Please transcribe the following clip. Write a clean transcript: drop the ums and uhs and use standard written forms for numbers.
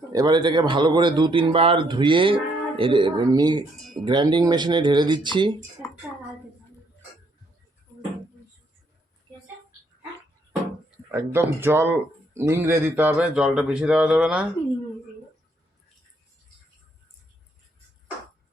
এবার এটাকে ভালো করে দু তিনবার ধুয়ে গ্রাইন্ডিং মেশিনে ঢেলে দিচ্ছি। একদম জল নিংড়ে দিতে হবে, জলটা বেশি দেওয়া যাবে না।